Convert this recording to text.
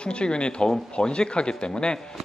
충치균이 더욱 번식하기 때문에.